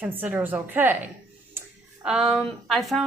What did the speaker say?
considers okay. I found